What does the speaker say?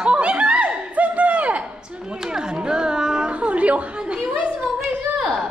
你看，真的，我真的很热啊！好流汗。你为什么会热？